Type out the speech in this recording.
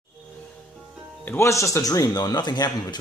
It was just a dream, though. Nothing happened between.